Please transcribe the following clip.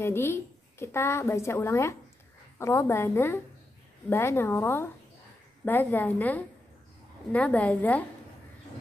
Jadi kita baca ulang ya. Robana, banara, badana, nabadha.